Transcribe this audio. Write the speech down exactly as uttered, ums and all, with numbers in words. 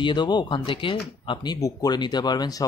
দিয়ে দেবো, ওখান থেকে আপনি বুক করে নিতে পারবেন সব।